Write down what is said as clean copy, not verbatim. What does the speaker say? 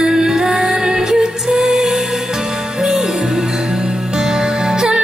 And then you take me in. And